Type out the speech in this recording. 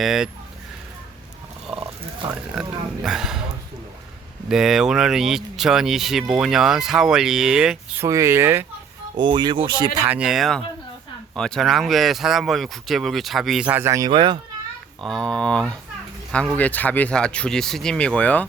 네, 오늘은 2025년 4월 2일 수요일 오후 7시 반이에요. 저는 한국의 사단법인 국제불교 자비이사장이고요. 한국의 자비사 주지 스님이고요.